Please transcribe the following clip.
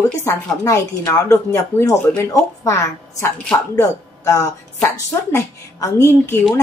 Với cái sản phẩm này thì nó được nhập nguyên hộp ở bên Úc và sản phẩm được sản xuất này, nghiên cứu này.